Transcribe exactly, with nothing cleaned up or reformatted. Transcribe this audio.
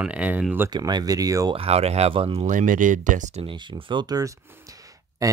And look at my video, how to have unlimited destination filters.